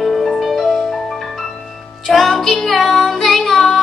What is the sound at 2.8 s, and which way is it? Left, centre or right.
Child singing, centre.